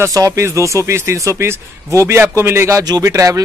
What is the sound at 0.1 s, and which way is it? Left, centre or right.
A man's voice, right.